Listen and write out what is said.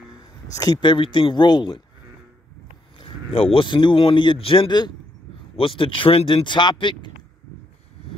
Let's keep everything rolling. Yo, what's new on the agenda? What's the trending topic?